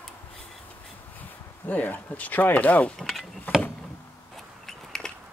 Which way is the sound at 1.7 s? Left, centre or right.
Left.